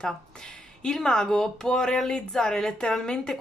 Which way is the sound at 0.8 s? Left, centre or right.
Centre.